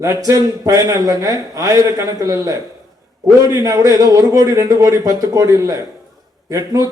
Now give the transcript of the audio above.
லட்சம் பயணம் இல்லைங்க, ஆயிரக்கணக்கில் இல்லை, கோடினா கூட ஏதோ 1 கோடி 2 கோடி 10 கோடி இல்லை, 800.